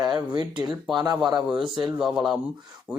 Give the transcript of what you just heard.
வீட்டில் பண வரவு, செல்வ வளம்.